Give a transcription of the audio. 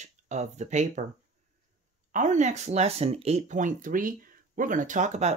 Of the paper. Our next lesson, 8.3, we're going to talk about